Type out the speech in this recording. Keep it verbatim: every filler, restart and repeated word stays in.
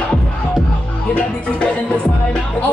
You love to keep it in the side.